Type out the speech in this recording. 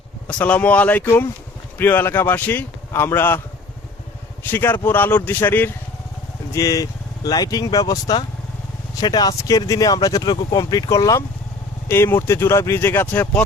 আসসালামু আলাইকুম প্রিয় এলাকাবাসী, আমরা শিকারপুর আলোর দিশারির যে লাইটিং ব্যবস্থা সেটা আজকের দিনে আমরা যতটুকু কমপ্লিট করলাম। এই মুহূর্তে জোড়া ব্রিজে গেছে।